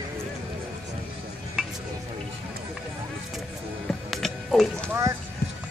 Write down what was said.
Oh. Mark.